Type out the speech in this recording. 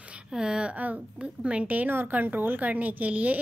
Maintain और control करने के लिए।